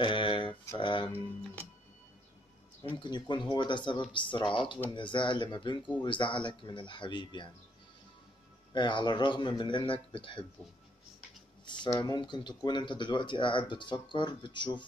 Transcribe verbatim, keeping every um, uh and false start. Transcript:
آه، ف ممكن يكون هو ده سبب الصراعات والنزاع اللي ما بينكوا وزعلك من الحبيب يعني، آه، على الرغم من انك بتحبه. فممكن تكون انت دلوقتي قاعد بتفكر، بتشوف.